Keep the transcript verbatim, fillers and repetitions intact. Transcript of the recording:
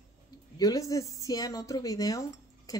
Yo les decía en otro video que